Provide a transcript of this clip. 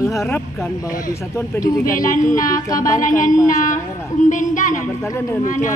Mengharapkan bahwa di satuan pendidikan itu dikembangkan bahasa daerah. Nah, bertalian dengan itu.